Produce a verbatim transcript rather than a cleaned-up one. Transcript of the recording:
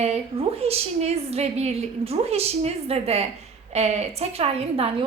Ruh eşinizle bir ruh eşinizle de e, tekrar yeniden